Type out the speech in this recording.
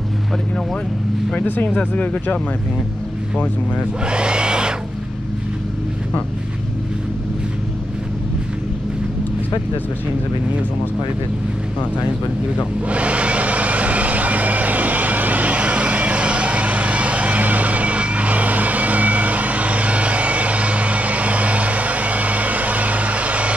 But you know what? I mean, this thing does a good job in my opinion. Going somewhere. Huh. I expect this machines have been used almost quite a bit times, but here we go.